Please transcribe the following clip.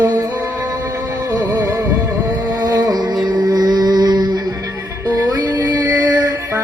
โอ้ย